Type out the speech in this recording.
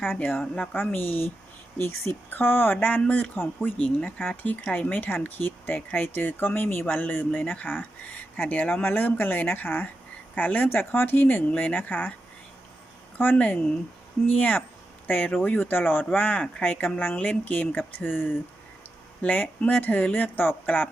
ค่ะเดี๋ยวเราก็มีอีก 10 ข้อด้านมืดของผู้หญิงนะคะ ที่ใครไม่ทันคิด แต่ใครเจอก็ไม่มีวันลืมเลยนะคะ ค่ะเดี๋ยวเรามาเริ่มกันเลยนะคะ ค่ะเริ่มจากข้อที่ 1 เลยนะคะ ข้อ 1 เงียบแต่รู้อยู่ตลอดว่าใครกำลังเล่นเกมกับเธอ และเมื่อเธอเลือกตอบกลับ